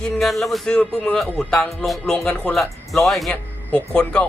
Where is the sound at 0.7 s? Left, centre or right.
Centre.